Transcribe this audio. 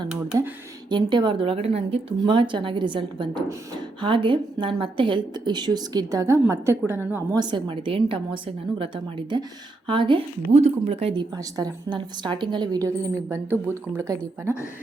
ನಾನು ನೋಡಿದೆ. 8 ವಾರದೊಳಗಡೆ ನನಗೆ ತುಂಬ ಚೆನ್ನಾಗಿ ರಿಸಲ್ಟ್ ಬಂತು. ಹಾಗೆ ನಾನು ಮತ್ತೆ ಹೆಲ್ತ್ ಇಶ್ಯೂಸ್ಗಿದ್ದಾಗ ಮತ್ತೆ ಕೂಡ ನಾನು ಅಮಾವಾಸ್ಯೆಗೆ ಮಾಡಿದ್ದೆ. 8 ಅಮಾವಾಸ್ಯೆಗೆ ನಾನು ವ್ರತ ಮಾಡಿದ್ದೆ. ಹಾಗೆ ಬೂದು ಕುಂಬಳಕಾಯಿ ದೀಪ ಹಚ್ತಾರೆ. ನಾನು ಸ್ಟಾರ್ಟಿಂಗಲ್ಲೇ ವೀಡಿಯೋದಲ್ಲಿ ನಿಮಗೆ ಬಂತು ಬೂದು ಕುಂಬಳಕಾಯಿ ದೀಪನ.